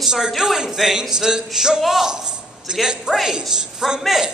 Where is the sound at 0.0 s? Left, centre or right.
Centre.